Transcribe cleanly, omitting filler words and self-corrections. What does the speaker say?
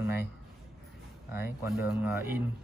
Này. Đấy, còn đường in.